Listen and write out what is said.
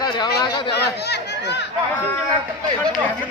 เข้าแถวมาเข้าแถวมา